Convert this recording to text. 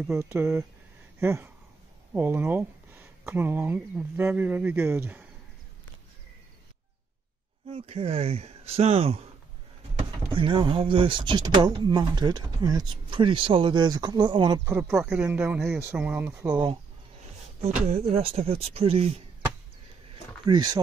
But yeah, all in all, coming along very, very good. Okay, so I now have this just about mounted. I mean, it's pretty solid. There's a couple of, I want to put a bracket in down here somewhere on the floor, but the rest of it's pretty, pretty solid.